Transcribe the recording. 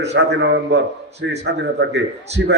7ই November সেই স্বাধীনতাকে সিপাহী।